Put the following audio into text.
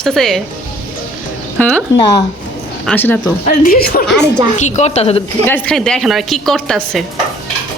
আসতেছে? হ্যাঁ। না। আসে না তো। আরে যা। কি করতেছে গাছ খাই দেখেন আর কি করতেছে।